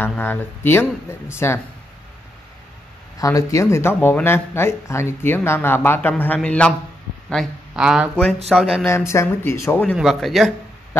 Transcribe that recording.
Hàng lực chiến để mình xem. Hàng lực chiến thì tốc bộ anh em. Đấy, hàng lực chiến đang là 325. Đây, à quên, sau cho anh em xem cái chỉ số của nhân vật rồi chứ.